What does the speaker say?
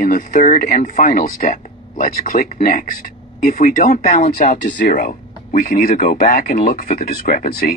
In the third and final step, let's click Next. If we don't balance out to zero, we can either go back and look for the discrepancy.